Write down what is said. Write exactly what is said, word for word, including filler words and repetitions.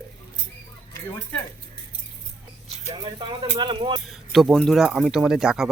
তো বন্ধুরা, আমি তোমাদের দেখাবো।